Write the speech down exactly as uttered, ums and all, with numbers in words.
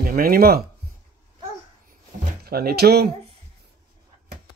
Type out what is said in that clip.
Meng ni ma. Kan ni chum.